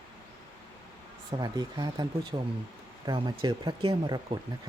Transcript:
สวัสดีค่ะท่านผู้ชม เรามาเจอพระแก้วมรกตนะคะ